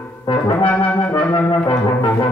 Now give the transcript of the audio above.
(no speech)